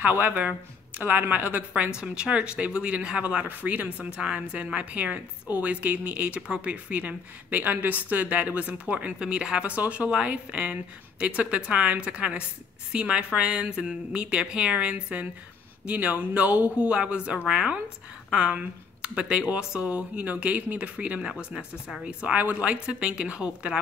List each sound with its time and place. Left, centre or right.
0.1 s speech: right
9.2 s a woman's voice: centre
22.4 s a woman's voice: right